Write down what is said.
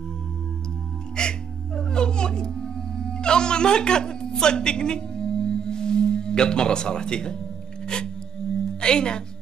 أمي ما كانت تصدقني. قط مرة صارحتيها؟ أي نعم.